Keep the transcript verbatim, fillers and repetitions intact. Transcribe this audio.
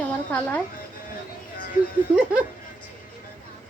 আমার খালায়।